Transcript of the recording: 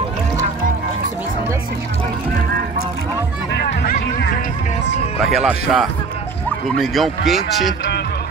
Vou subir em cima dancinha. Pra relaxar. Domingão quente.